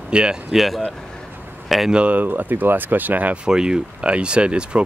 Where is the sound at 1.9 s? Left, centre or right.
Right.